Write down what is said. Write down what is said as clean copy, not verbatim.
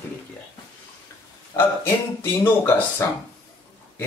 के लिए किया है। अब इन तीनों का सम,